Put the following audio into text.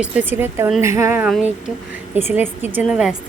ব্যস্ত ছিল, তো না আমি একটু এসএলএসটির জন্য ব্যস্ত।